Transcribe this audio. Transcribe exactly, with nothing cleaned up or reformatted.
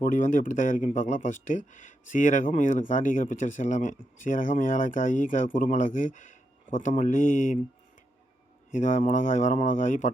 பொடி வந்து எப்படி தயாரிக்குன்னு பார்க்கலாம். ஃபஸ்ட்டு சீரகம், இதில் காட்டிக்கிற பிக்சர்ஸ் எல்லாமே சீரகம், ஏலக்காய், க குருமிளகு, கொத்தமல்லி, இது மிளகாய், வரமிளகாய், பட்டை.